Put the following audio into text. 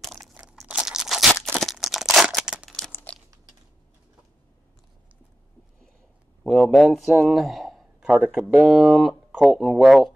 Will Benson, Carter Kaboom, Colton Welk.